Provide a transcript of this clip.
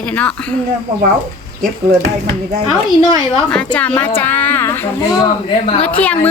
เนาะ มันเนี่ยเบาๆเก็บเกลือได้มันไม่ได้ เอาอีหน่อยวะ มาจ้ามาจ้า มื้อเที่ยง